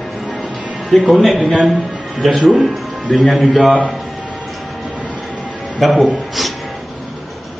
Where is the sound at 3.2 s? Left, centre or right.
Centre.